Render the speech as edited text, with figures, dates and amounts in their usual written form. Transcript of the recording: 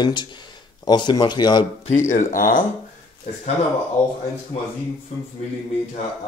Aus dem Material PLA. Es kann aber auch 1,75 mm.